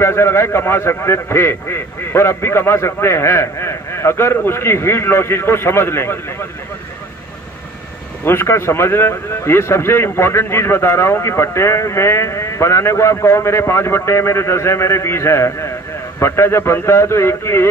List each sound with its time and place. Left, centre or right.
0.0 s speech: left
8.2 s speech: left